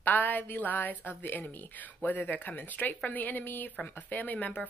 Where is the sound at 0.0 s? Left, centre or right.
Left.